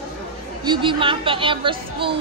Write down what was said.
You be my forever spoon.